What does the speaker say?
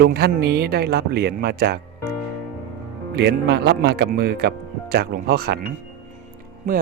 ลุงท่านนี้ได้รับเหรียญมาจาก เหรียญมารับมากับมือกับจากหลวงพ่อขัน เมื่อ